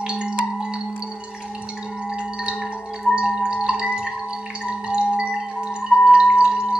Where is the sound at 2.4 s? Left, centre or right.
Right.